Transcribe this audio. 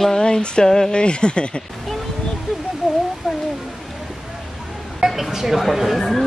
Einstein. And we need to go home. Picture, please.